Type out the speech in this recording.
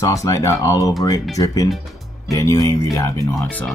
Sauce like that all over it, dripping, then you ain't really having no hot sauce.